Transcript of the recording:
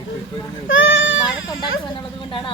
വഴക്കുണ്ടാക്കും എന്നുള്ളത് കൊണ്ടാണ്.